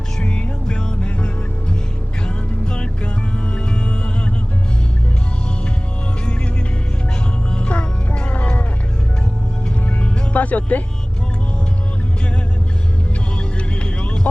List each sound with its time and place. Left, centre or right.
0.2 s music: centre
7.5 s music: left
10.0 s music: left
13.8 s vehicle: centre